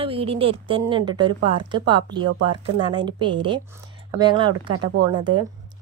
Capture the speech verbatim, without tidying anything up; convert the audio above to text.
വീടിന്റെ അടുത്ത് തന്നെ ഉണ്ട് കേട്ടോ ഒരു പാർക്ക്, പാപ്ലിയോ പാർക്ക് എന്നാണ് അതിന്റെ പേര്. അപ്പോൾ ഞങ്ങൾ അവിടേക്കാട്ടോ പോണത്.